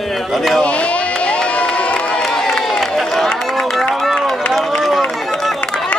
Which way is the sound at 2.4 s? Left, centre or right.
Centre.